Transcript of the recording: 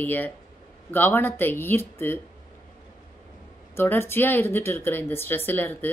கவனத்தை ஈர்த்து தொடர்ச்சியாக இருந்துட்டு இருக்கிற இந்த ஸ்ட்ரெஸ்ஸில் இருந்து.